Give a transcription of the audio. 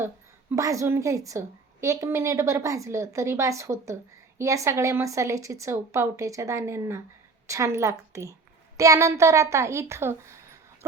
भाजून घ्यायचं. 1 मिनिटभर भाजलं तरी बास होतं. या सगळ्या मसाल्याची चव पावट्याच्या दाण्यांना छान लागते. त्यानंतर आता इथं.